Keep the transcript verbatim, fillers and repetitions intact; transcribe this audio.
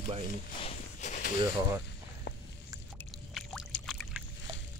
Bite me real hard.